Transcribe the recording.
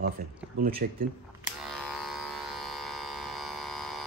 Aferin. Bunu çektin.